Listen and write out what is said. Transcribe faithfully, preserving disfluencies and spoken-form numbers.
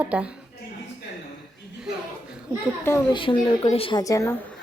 উপরটাও বেশ সুন্দর করে সাজানো।